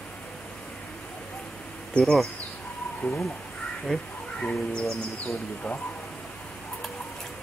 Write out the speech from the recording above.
തീർന്നോ? തീർന്നില്ല. 7 മണിക്കൂർ കേട്ടോ.